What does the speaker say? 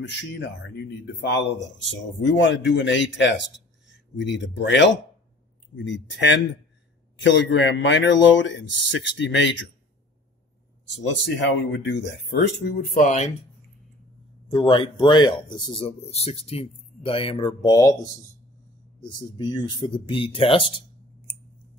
Machine are, and you need to follow those. So if we want to do an A test, we need a braille, we need 10 kilogram minor load and 60 major. So let's see how we would do that. First, we would find the right braille. This is a 16th diameter ball. This is be used for the B test.